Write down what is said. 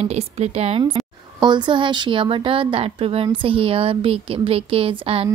split ends. Also has shea butter that prevents hair breakage and